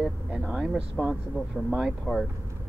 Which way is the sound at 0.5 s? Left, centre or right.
Centre.